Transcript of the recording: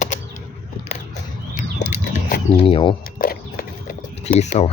เหนียว ที่เช้า